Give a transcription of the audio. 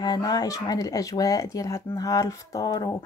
معنا، عيشوا معنا الأجواء ديال هذا النهار، الفطور.